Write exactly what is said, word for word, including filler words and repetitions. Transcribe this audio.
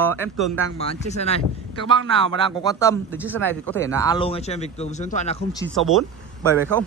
Em Cường đang bán chiếc xe này. Các bác nào mà đang có quan tâm đến chiếc xe này thì có thể là alo ngay cho em Việt Cường, số điện thoại là không chín sáu bốn bảy bảy không.